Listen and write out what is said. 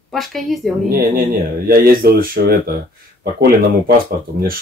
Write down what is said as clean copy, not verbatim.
Пашка ездил? Не-не-не, я ездил еще это, по Колиному паспорту, мне.